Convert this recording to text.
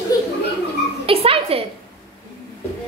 Excited?